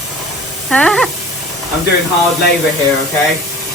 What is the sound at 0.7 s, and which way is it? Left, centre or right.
Speech, centre.